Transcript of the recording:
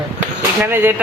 এখানে যেটা।